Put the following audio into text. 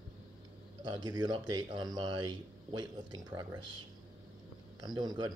I'll give you an update on my weightlifting progress. I'm doing good.